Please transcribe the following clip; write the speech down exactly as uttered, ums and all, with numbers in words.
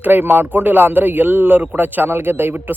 Subscribe ಮಾಡ್ಕೊಂಡಿಲ್ಲ ಅಂದ್ರೆ ಎಲ್ಲರೂ ಕೂಡ ಚಾನಲ್ಗೆ ದಯವಿಟ್ಟು.